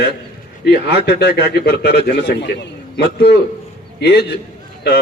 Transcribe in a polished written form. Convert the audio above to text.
ಈ heart attack ಆಗಿ ಬರ್ತಾರ ಜನಸಂಖ್ಯೆ ಮತ್ತು ಏಜ್.